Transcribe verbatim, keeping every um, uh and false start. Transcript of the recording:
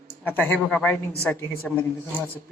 आता हे बघा, बाइंडिंगसाठी ह्याच्यामध्ये मी गव्हाचं.